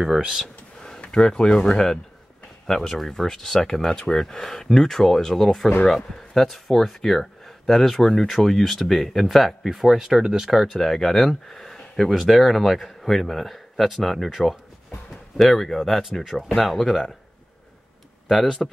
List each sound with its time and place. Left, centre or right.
0.0 s speech: centre
0.8 s speech: centre
10.5 s speech: centre
18.6 s speech: centre